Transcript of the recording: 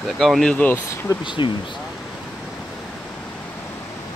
I got on these little slippy shoes.